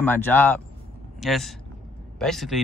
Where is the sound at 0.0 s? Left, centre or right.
Centre.